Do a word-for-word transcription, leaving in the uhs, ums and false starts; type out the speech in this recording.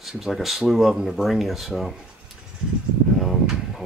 Seems like a slew of them to bring you, so um,